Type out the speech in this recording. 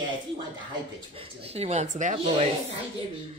Yes, you want the high-pitched voice. She wants that voice. Yes, hi there, baby.